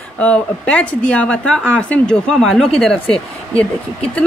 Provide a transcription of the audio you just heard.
Patch दिया हुआ था आसिम जोफा वालों की तरफ से। ये देखिए कितना।